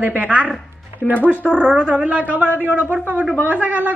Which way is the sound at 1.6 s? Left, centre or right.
Centre.